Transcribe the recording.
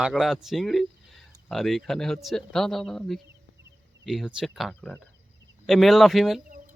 কাঁকড়া আর চিংড়ি। আর এখানে হচ্ছে, দাঁড়া দাঁড়া দাঁড়া দেখি, এই হচ্ছে কাঁকড়াটা। এই মেল না ফিমেল?